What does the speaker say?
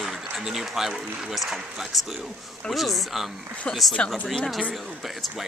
And then you apply what's called flex glue, which is this like rubbery material, but it's white.